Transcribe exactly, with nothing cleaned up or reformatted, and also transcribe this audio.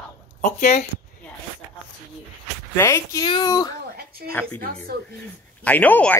Okay. Yeah, it's uh, up to you. Thank you. No, actually, it's not Happy New Year. So easy. I know. I.